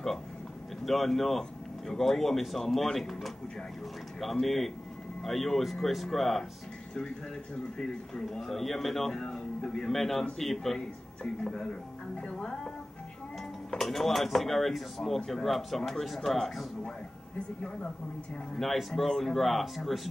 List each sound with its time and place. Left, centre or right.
0.8 s speech: centre
7.8 s speech: centre
12.2 s music: centre
13.7 s speech: centre
18.6 s speech: centre